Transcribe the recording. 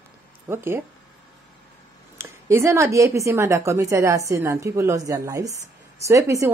Okay. Is it not the APC man that committed that sin and people lost their lives? So APC.